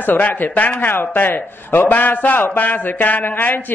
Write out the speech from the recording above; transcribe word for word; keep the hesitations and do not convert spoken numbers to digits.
សុរខិតាំងហៅតែឧបាសកឧបាសិកានឹងឯង។